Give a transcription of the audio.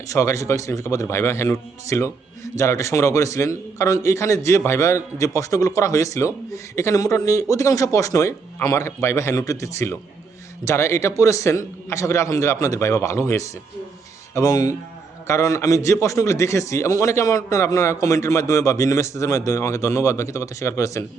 সহকারী শিক্ষক ইসলাম শিক্ষা পদের ভাইবা হ্যান্ডনোট ছিল, যারা ওটা সংগ্রহ করেছিলেন। কারণ এখানে যে ভাইবার যে প্রশ্নগুলো করা হয়েছিল, এখানে মোটামুটি অধিকাংশ প্রশ্নই আমার ভাইবা হ্যান্ডনোটেতে ছিল। যারা এটা পড়েছেন, আশা করি আলহামদুলিল্লাহ আপনাদের ভাইবা ভালো হয়েছে। এবং কারণ আমি যে প্রশ্নগুলো দেখেছি এবং অনেকে আপনারা কমেন্টের মাধ্যমে বা ভিন্ন মেসেজের মাধ্যমে আমাকে ধন্যবাদ বা কৃতজ্ঞতা স্বীকার করেছেন।